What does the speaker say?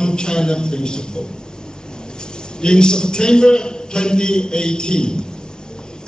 China principle. In September 2018,